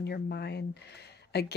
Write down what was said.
Your mind.